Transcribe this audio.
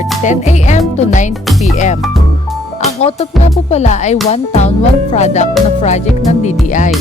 10 a.m. to 9 p.m. Ang OTOP nga po pala ay One Town, One Product na project ng DTI.